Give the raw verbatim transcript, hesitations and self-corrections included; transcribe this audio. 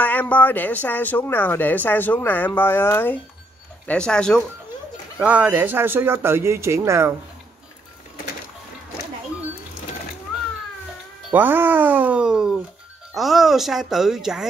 Em boy để xe xuống nào, để xe xuống nào em boy ơi. Để xe xuống. Rồi để xe xuống cho tự di chuyển nào. Wow. Oh, xe tự chạy.